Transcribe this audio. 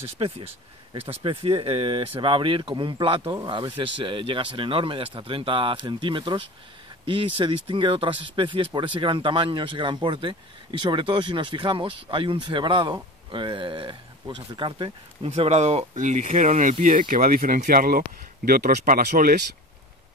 Especies. Esta especie se va a abrir como un plato, a veces llega a ser enorme, de hasta 30 centímetros, y se distingue de otras especies por ese gran tamaño, ese gran porte, y sobre todo si nos fijamos hay un cebrado, puedes acercarte, un cebrado ligero en el pie que va a diferenciarlo de otros parasoles.